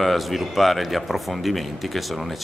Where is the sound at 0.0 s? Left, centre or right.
Centre.